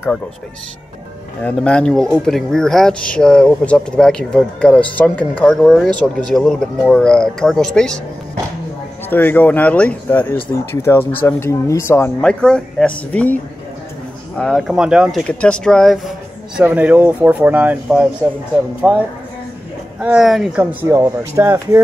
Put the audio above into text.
Cargo space. And the manual opening rear hatch opens up to the back. You've got a sunken cargo area, so it gives you a little bit more cargo space. So there you go, Natalie. That is the 2017 Nissan Micra SV. Come on down, take a test drive. 780-449-5775. And you come see all of our staff here.